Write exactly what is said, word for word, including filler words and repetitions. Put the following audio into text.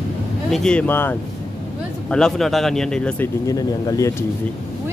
Niki man. Alafu nataka niende ile side nyingine niangalie T V.